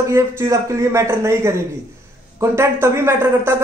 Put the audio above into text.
ये चीज आपके लिए मैटर नहीं करेगी। कंटेंट तभी मैटर करता है।